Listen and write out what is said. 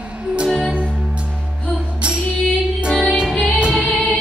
Breath of midnight.